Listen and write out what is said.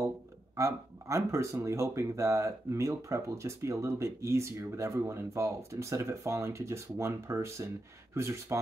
I'm personally hoping that meal prep will just be a little bit easier with everyone involved instead of it falling to just one person who's responsible.